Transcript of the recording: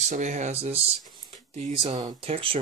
So it has these texture.